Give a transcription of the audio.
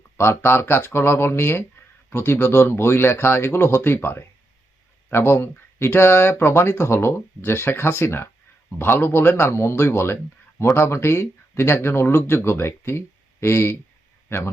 বা তার কাজকর্ম নিয়ে প্রতিবেদন, বই লেখা এগুলো হতেই পারে। এবং এটা প্রমাণিত হলো যে শেখ হাসিনা ভালো বলেন আর মন্দই বলেন, মোটামুটি তিনি একজন উল্লেখযোগ্য ব্যক্তি এই।